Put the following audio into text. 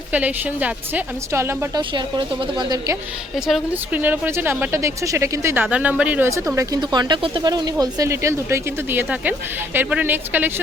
Collection যাচ্ছে। আমি stall নাম্বারটাও share করে দেবো তোমাদেরকে। এছাড়াও কিন্তু স্ক্রিনের ওপরে যে নাম্বারটা দেখছো সেটা কিন্তু এই দাদার নাম্বারই রয়েছে, তোমরা কিন্তু কন্ট্যাক্ট করতে পারো। উনি হোলসেল রিটেল দুটোই কিন্তু দিয়ে থাকেন। এরপরে নেক্সট কালেকশন।